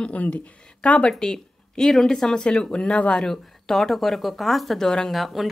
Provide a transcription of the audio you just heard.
ఉంది. కాబట్టి ఈ రెండు సమస్యలు ఉన్నవారు తోటకూరకు కాస్త దూరంగా.